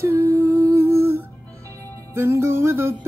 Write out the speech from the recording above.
Then go with a